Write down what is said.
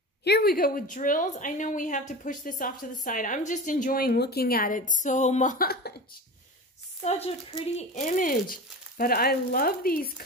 Here we go with Drills. I know we have to push this off to the side. I'm just enjoying looking at it so much. Such a pretty image. But I love these.